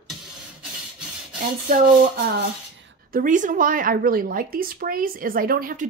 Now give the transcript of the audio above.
And so the reason why I really like these sprays is I don't have to